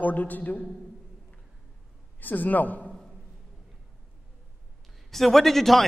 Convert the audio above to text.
Ordered to do? He says, no. He said, what did you taught